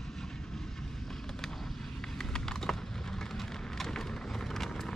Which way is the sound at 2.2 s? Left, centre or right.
Centre.